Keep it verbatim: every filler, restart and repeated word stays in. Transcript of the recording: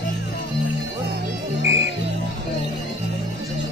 (no speech)